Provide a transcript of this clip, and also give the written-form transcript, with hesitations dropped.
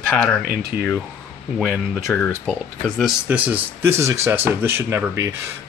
Pattern into you when the trigger is pulled, because this is excessive. This should never be.